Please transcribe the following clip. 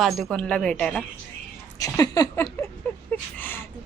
पादुकोणला भेटायला.